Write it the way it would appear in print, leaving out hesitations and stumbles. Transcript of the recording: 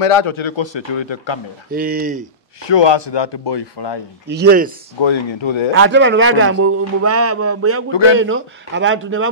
Kyo kiriko security camera. Show us that boy flying. Going into the Ate bano bagamba bwe yagudde eno abantu ne.